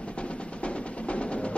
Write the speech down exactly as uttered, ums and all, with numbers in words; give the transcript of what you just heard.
(no speech)